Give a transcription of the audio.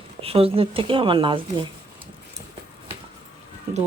সজনের থেকে আমার নাজনে।